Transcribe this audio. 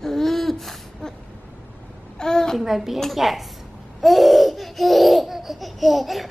I think that'd be a yes.